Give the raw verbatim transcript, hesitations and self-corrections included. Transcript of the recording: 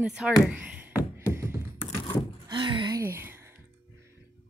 It's harder. Alrighty.